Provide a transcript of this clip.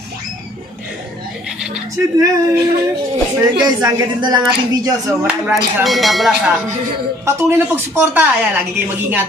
So yun guys, hanggang dito na lang ating video. So maraming maraming salamat nga pala sa patuloy na pagsuporta. Ayan, lagi kayo mag-ingat.